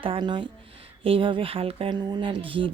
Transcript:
তা নয়, এইভাবে হালকা নুন আর ঘি।